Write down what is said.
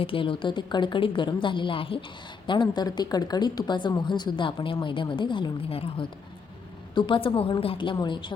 घेतलेलं होतं ते कडकडीत गरम झालेलं आहे. त्यानंतर ते कडकडीत तुपाचं मोहनसुद्धा आपण या मैद्यामध्ये घालून घेणार आहोत. तुपाचं मोहन घातल्यामुळे.